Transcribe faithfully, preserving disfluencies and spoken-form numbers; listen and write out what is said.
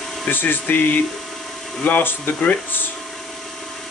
This is the last of the grits.